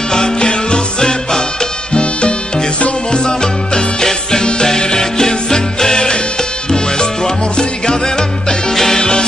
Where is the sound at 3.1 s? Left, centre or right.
Left.